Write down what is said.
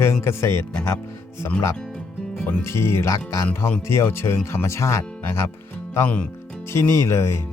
ชิงเกษตรนะครับสำหรับ คนที่รักการท่องเที่ยวเชิงธรรมชาตินะครับ ต้องที่นี่เลย